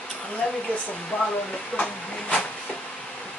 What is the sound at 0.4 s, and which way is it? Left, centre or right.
Speech, centre.